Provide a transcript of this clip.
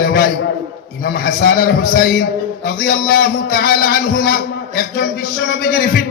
ভাই, ইমাম হাসান আর হুসাইন রাদিয়াল্লাহু তাআলা আনহুমা একজন বিশ্বনবীজির।